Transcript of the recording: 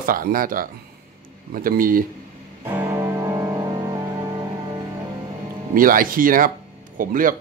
สานน่าจะ มันจะมี หลายคีย์นะครับผมเลือก